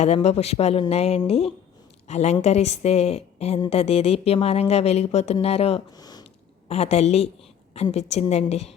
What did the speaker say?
కదంబ పుష్పాలు ఉన్నాయండి. అలంకరిస్తే ఎంత దేదీప్యమానంగా వెలిగిపోతున్నారో ఆ తల్లి అనిపించిందండి.